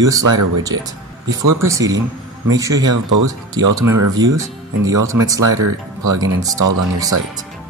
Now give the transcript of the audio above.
Slider widget. Before proceeding, make sure you have both the Ultimate Reviews and the Ultimate Slider plugin installed on your site.